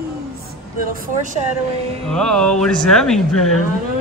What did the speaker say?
Little foreshadowing. Oh, what does that mean, babe? I don't